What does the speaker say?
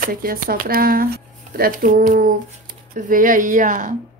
Esse aqui é só pra tu ver aí a.